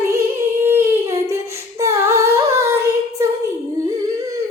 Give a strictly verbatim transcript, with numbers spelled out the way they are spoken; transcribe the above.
നീയതിൽ ദാഹിച്ചു.